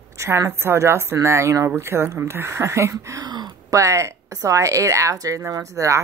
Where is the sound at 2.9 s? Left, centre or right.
Right.